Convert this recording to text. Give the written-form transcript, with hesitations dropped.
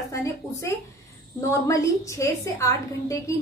Person है उसे normally 6 से 8 घंटे की।